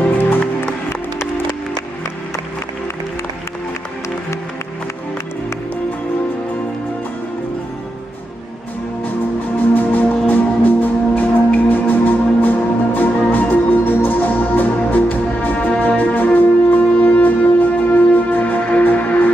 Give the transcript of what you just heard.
(no speech)